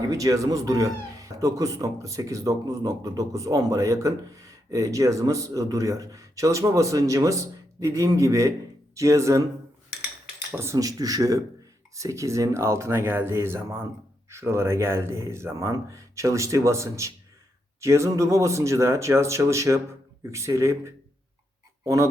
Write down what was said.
Gibi cihazımız duruyor. 9.8, 9.9, 10 bara yakın cihazımız duruyor. Çalışma basıncımız dediğim gibi cihazın basınç düşüp 8'in altına geldiği zaman, şuralara geldiği zaman çalıştığı basınç. Cihazın durma basıncı da cihaz çalışıp yükselip 10'a.